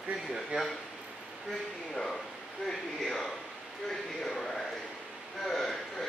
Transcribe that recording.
Good heel, heel. Good heel. Good heel. Good heel, right. Good, good.